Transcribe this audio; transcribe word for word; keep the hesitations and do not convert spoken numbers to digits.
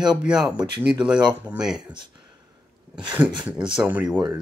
Help you out, but you need to lay off my mans. In so many words.